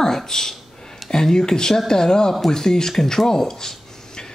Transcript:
Currents. And you can set that up with these controls.